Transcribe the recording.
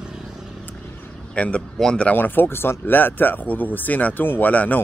And the one that I want to focus on, لا تأخذه سنة ولا نوم.